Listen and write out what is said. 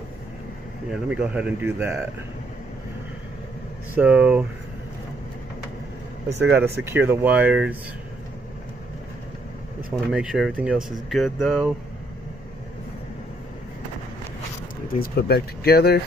Yeah, let me go ahead and do that. So I still got to secure the wires. Just want to make sure everything else is good though. Everything's put back together.